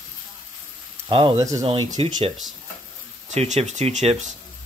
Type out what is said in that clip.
Oh, this is only 2 chips. 2 chips, 2 chips.